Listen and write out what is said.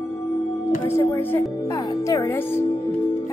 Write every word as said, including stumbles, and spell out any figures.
Where is it? Where is it? Ah, there it is.